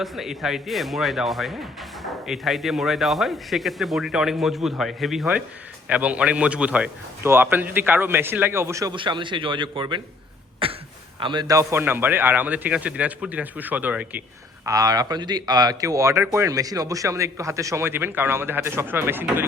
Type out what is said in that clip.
আছে না, এই থাই দিয়ে মোড়াই দেওয়া হয়। হ্যাঁ, এই থাই দিয়ে মোড়াই দেওয়া হয়, সেক্ষেত্রে বডিটা অনেক মজবুত হয়, হেভি হয় এবং অনেক মজবুত হয়। তো আপনাদের যদি কারো মেশিন লাগে অবশ্যই অবশ্যই আমাদের সাথে যোগাযোগ করবেন আমাদের দেওয়া ফোন নাম্বারে। আর আমাদের ঠিকানা হচ্ছে দিনাজপুর, দিনাজপুর সদর আর কি। আর আপনারা যদি কেউ অর্ডার করেন মেশিন, অবশ্যই আমাদের একটু হাতে সময় দিবেন, কারণ আমাদের হাতে সবসময় মেশিন তৈরি।